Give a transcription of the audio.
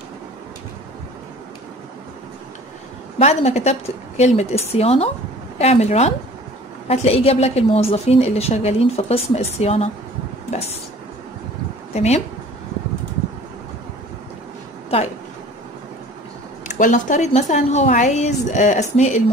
بعد ما كتبت كلمة الصيانة اعمل run، هتلاقيه جاب لك الموظفين اللي شغالين في قسم الصيانة بس. تمام. طيب ولنفترض مثلا هو عايز أسماء.